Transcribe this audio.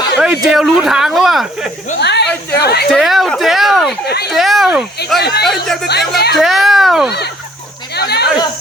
เฮ้ยเจลรู้ทางแล้วว่ะ เจลเจลเจล เฮ้ยเฮ้ยเจลเจล เจล